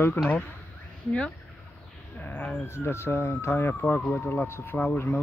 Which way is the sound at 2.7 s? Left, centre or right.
Left.